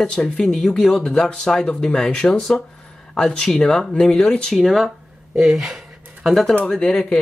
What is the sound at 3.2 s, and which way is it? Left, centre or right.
Speech, centre.